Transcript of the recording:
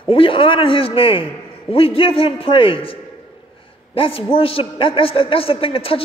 When we honor his name, when we give him praise, that's worship. That's the thing that touches